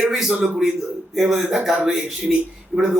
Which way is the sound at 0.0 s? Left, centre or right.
Centre.